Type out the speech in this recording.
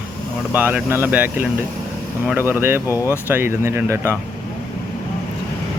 നമ്മുടെ ബാലറ്റിനെല്ലാം ബാക്കിലുണ്ട്. നമ്മുടെ വെറുതെ പോസ്റ്റായി ഇരുന്നിട്ടുണ്ട് കേട്ടോ.